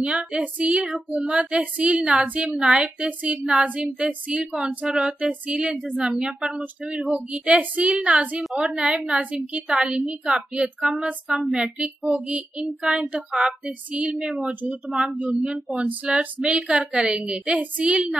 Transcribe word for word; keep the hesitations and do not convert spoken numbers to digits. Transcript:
तहसील हुकूमत तहसील नाजिम, नायब तहसील नाजिम, तहसील कौंसिल और तहसील इंतजामिया पर मुश्तमिल होगी। तहसील नाजिम और नायब नाजिम की तालीमी काबिलियत कम अज कम मैट्रिक होगी। इनका इंतखाब तहसील में मौजूद तमाम यूनियन काउंसलर्स मिलकर करेंगे। तहसील।